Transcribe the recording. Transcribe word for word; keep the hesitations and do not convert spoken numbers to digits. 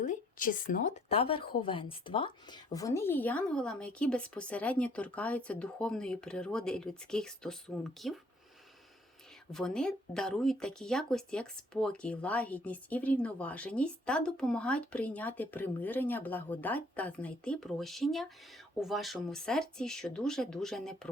Чеснот та верховенства. Вони є янголами, які безпосередньо торкаються духовної природи людських стосунків. Вони дарують такі якості, як спокій, лагідність і врівноваженість, та допомагають прийняти примирення, благодать та знайти прощення у вашому серці, що дуже-дуже непросто.